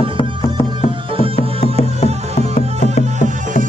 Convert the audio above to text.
(no speech)